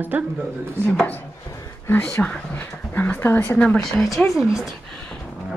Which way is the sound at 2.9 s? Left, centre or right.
Left.